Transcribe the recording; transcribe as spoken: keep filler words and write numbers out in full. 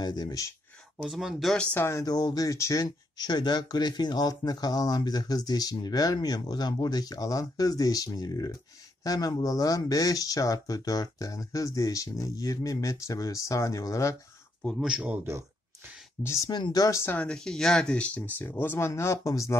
Demiş. O zaman dört saniyede olduğu için şöyle grafiğin altında kalan alan bize hız değişimini vermiyor mu? O zaman buradaki alan hız değişimini veriyor. Hemen bulalım. beş çarpı dörtten hız değişimini yirmi metre bölü saniye olarak bulmuş olduk. Cismin dört saniyedeki yer değiştirmesi. O zaman ne yapmamız lazım?